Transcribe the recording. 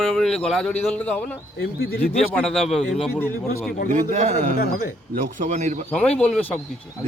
গলা জড়িয়ে ধরলে তো হবে না, এমপি দিলীপ জিতিয়ে পাঠাতে হবে দুর্গাপুর বর্ধমান। দিলীপ দা, লোকসভা নির্বাচন সময় বলবে সব কিছু।